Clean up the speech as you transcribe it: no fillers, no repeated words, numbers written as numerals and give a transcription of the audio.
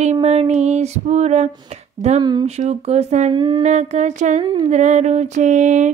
మణిస్ఫుర దంశుకు సన్నక చంద్రరుచే.